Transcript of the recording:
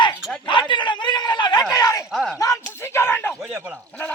காட்டில் உள்ள மிருகங்கள் எல்லாம் வேட்டையாடி நான் புசிக்க வேண்டும். ஓடியா போலாம்.